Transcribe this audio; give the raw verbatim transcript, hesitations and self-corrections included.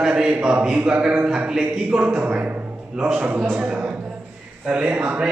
আকারে বা বিয়োগ আকারে থাকলে কি করতে হয়? লসাগু করতে হয়। তাহলে আমরা।